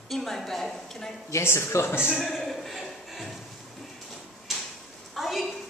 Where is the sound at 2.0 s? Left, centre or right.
Centre.